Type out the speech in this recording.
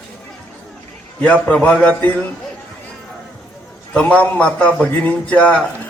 या प्रभागातील तमाम माता भगिनींच्या.